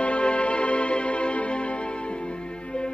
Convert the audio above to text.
(no speech)